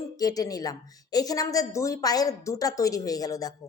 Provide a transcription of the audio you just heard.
কেটে নিলাম। এইখানে আমাদের দুই পায়ের দুটা তৈরি হয়ে গেল দেখো।